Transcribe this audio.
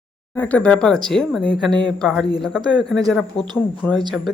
একটা ব্যাপার আছে, মানে এখানে পাহাড়ি এলাকাতে এখানে যারা প্রথম ঘোড়ায় চাপবে।